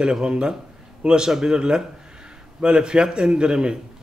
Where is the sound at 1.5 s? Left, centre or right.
Right.